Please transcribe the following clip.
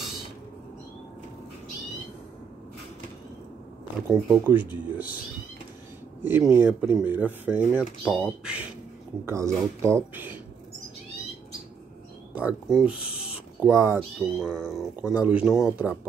Tá com poucos dias. E minha primeira fêmea top, com casal top, tá com uns 4, mano. Quando a luz não atrapalha.